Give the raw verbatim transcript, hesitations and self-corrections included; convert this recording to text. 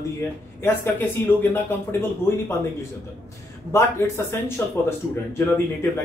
ہے۔ اس کر کے اسیں لوک اینا کمفرٹیبل ہو ہی نہیں پاؤندے انگلش دے اندر، but it's essential for the student جنہاں دی نیٹو۔